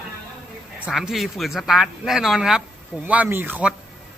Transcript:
3 ทีฝืนสตาร์ทแน่นอนครับ ผมว่ามีคด